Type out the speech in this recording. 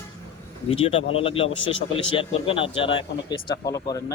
ভিডিওটা ভালো লাগলে অবশ্যই সকলে শেয়ার করবেন, আর যারা এখনো পেজটা ফলো করেন না।